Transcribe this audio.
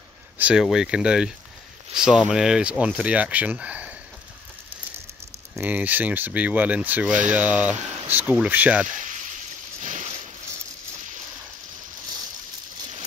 See what we can do. Simon here is onto the action. He seems to be well into a school of shad.